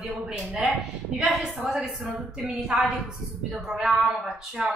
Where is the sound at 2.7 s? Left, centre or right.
Right.